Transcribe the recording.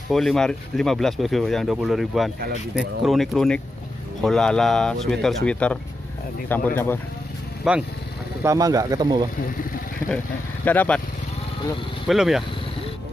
Oh, 15 bosku, yang 20 ribuan. Nih, krunik-krunik, holala, sweater-sweater, campur-campur. Bang, lama nggak ketemu, Bang? Nggak dapat? Belum. Belum ya?